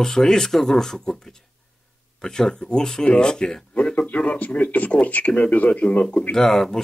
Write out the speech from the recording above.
Уссурийскую грушу купите? Подчеркиваю, уссурийские. Да, в этот же раз вместе с косточками обязательно надо купить. Да,